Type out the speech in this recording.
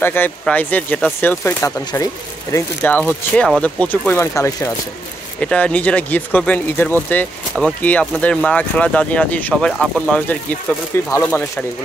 টাকায় প্রাইসের যেটা সেলফের কাতান শাড়ি, এটা কিন্তু দেওয়া হচ্ছে। আমাদের প্রচুর পরিমাণ কালেকশন আছে। এটা নিজেরা গিফট করবেন ঈদের মধ্যে, এবং কি আপনাদের মা, খালা, দাদি, নাতি সবাই আপন মানুষদের গিফট করবেন। খুবই ভালো মানের শাড়ি এগুলো।